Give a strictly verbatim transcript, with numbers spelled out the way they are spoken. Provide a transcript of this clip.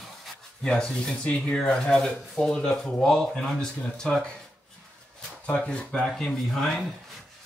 Yeah, so you can see here I have it folded up the wall, and I'm just gonna tuck, tuck it back in behind.